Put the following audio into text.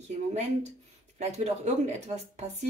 Moment. Vielleicht wird auch irgendetwas passieren.